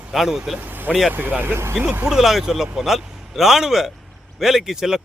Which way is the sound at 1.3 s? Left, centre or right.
Right.